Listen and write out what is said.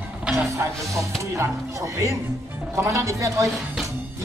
Das heißt es vom Frühland Chopin. Kommandant, ich werde euch